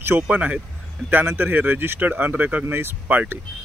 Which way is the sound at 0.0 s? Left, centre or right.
Right.